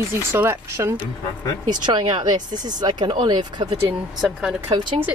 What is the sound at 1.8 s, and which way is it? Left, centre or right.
Speech, right.